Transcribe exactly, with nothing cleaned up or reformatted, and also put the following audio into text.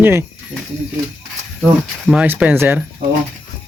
Nyo eh. Ito. Mga Spencer. Oo.